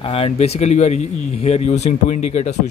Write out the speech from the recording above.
And basically we are here using two indicators, which